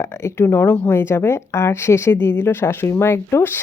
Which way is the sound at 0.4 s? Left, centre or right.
Left.